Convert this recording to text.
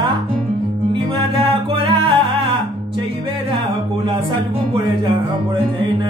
N'i ma da ko la, cɛ i bɛ da ko la, sajugu bɔrɛ jan bɔrɛ jan in na.